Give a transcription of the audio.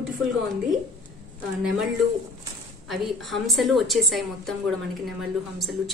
Beautiful గా ఉంది. నెమళ్ళు అవి హంసలు వచ్చేసాయి మొత్తం కూడా మనకి, నెమళ్ళు హంసలు.